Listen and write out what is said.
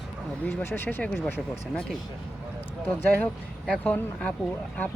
ও, 20 বছর শেষে 21 বছর পড়ছে নাকি? তো যাই হোক, এখন আপু।